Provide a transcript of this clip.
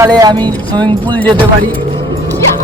আমি swimming pool যেতে পারি।